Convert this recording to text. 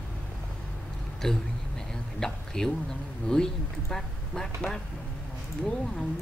Từ mẹ phải đọc hiểu nó mới gửi cái bát bát bát bố nó.